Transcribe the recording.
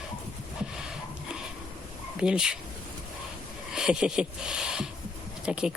Більше. Такий.